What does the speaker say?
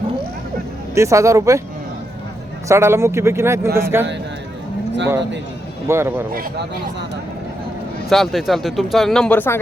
30,000 रुपये. सडाला मुकी बिकी नाहीत ना तसं काय? बरं बरं बरं बरं चालतंय चालतंय. तुमचा नंबर सांगा.